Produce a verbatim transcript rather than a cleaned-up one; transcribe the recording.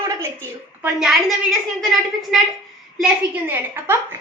കൂടെ ക്ലിക്ക് ചെയ്യൂ. അപ്പോൾ ഞാനിന്ന വീഡിയോസ് നിങ്ങൾക്ക് നോട്ടിഫിക്കേഷൻ ആയിട്ട് ലഭിക്കുന്നതാണ്. അപ്പം.